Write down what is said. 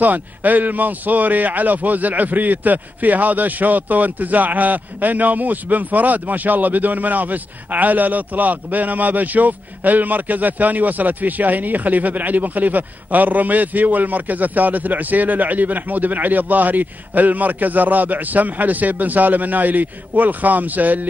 المنصوري على فوز العفريت في هذا الشوط وانتزاعها الناموس بانفراد ما شاء الله بدون منافس على الإطلاق. بينما بنشوف المركز الثاني وصلت في شاهينية خليفة بن علي بن خليفة الرميثي، والمركز الثالث العسيلة لعلي بن حمود بن علي الظاهري، المركز الرابع سمحة لسيف بن سالم النايلي، والخامسة اللي